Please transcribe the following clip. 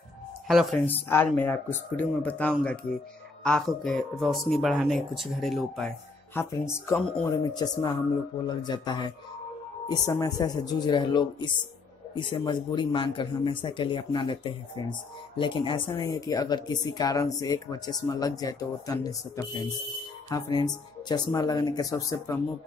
Hello friends, आज मैं आपको इस वीडियो में बताऊंगा कि आंखों के रोशनी बढ़ाने के कुछ घरेलू उपाय। हाँ फ्रेंड्स, कम उम्र में चश्मा हम लोग को लग जाता है। इस समस्या से जूझ रहे लोग इसे मजबूरी मानकर हमेशा के लिए अपना लेते हैं फ्रेंड्स। लेकिन ऐसा नहीं है कि अगर किसी कारण से एक बार चश्मा लग जाए तो वो उतर नहीं सकता फ्रेंड्स। हाँ फ्रेंड्स, चश्मा लगने के सबसे प्रमुख।